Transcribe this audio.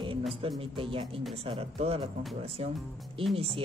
Nos permite ya ingresar a toda la configuración inicial.